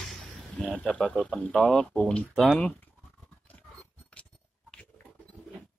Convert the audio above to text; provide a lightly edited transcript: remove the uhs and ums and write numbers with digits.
Ini ada bakul pentol, punten.